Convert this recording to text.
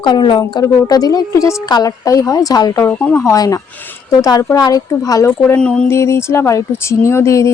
কারণ লঙ্কার গুঁড়োটা দিলে একটু জাস্ট কালারটাই হয়, ঝালটা ওরকম হয় না। তো তারপরে আর একটু ভালো করে নুন দিয়ে দিয়েছিলাম, আর একটু চিনিও দিয়ে।